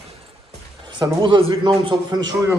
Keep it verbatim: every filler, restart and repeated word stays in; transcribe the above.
Санвузол з вікном, все по феншую.